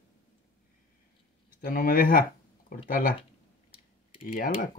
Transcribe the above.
Esta no me deja cortarla. Y ya la